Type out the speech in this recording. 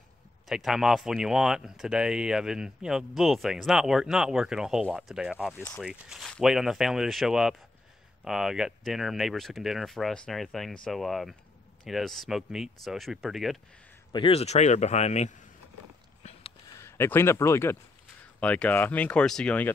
Take time off when you want. Today I've been, little things. Not working a whole lot today, obviously. Waiting on the family to show up. Got dinner, neighbors cooking dinner for us and everything. So he does smoked meat, so it should be pretty good. But here's the trailer behind me. It cleaned up really good. Like, I mean, of course, you got